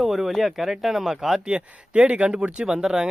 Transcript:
ஒரு வழியா கரெக்டா நம்ம கார்த்தியை தேடி கண்டுபிடிச்சி வந்துடுறாங்க.